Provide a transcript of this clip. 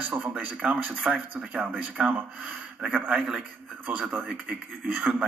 Van deze Kamer. Ik zit 25 jaar in deze Kamer. En ik heb eigenlijk, voorzitter, u gunt mij.